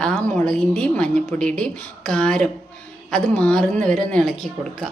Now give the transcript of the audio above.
ആ മുളകിന്റെയും മഞ്ഞൾപ്പൊടിയുടെയും കാരം അത് മാറുന്നവരെ ഒന്ന് ഇളക്കി കൊടുക്കുക.